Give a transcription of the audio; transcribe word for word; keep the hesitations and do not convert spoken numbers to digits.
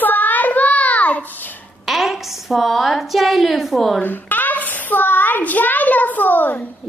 For watch. X for xylophone. X for xylophone.